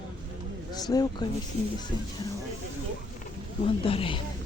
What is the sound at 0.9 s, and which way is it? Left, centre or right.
Speech, centre.